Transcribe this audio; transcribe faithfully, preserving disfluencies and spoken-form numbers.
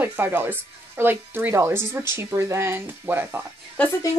Like five dollars or like three dollars. These were cheaper than what I thought. That's the thing.